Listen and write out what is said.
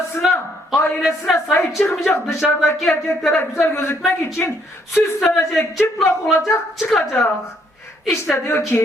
Kocasına, ailesine sahip çıkmayacak, dışarıdaki erkeklere güzel gözükmek için süslenecek, çıplak olacak, çıkacak. İşte diyor ki.